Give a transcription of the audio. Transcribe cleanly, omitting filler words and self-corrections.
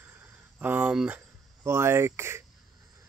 Like,